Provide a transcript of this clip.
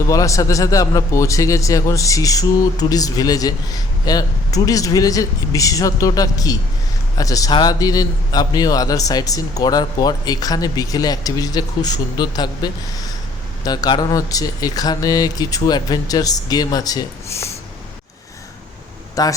বলার সাথে সাথে আমরা পৌঁছে গেছি এখন শিশু ট্যুরিস্ট ভিলেজে। ট্যুরিস্ট ভিলেজের বিশেষত্বটা কী? আচ্ছা, সারাদিন আপনি আদার সাইট সিন করার পর এখানে বিকেলে অ্যাক্টিভিটিটা খুব সুন্দর থাকবে। তার কারণ হচ্ছে এখানে কিছু অ্যাডভেঞ্চার্স গেম আছে। তার।